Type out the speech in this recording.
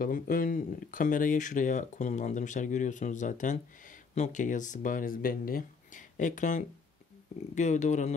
Ön kamerayı şuraya konumlandırmışlar. Görüyorsunuz zaten. Nokia yazısı bariz belli. Ekran gövde oranı.